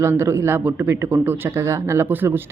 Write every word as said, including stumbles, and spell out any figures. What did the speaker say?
అందరూ ఇలా బొట్టు పెట్టుకుంటూ చక్కగా నల్లపూసలు గుచ్చుతూ.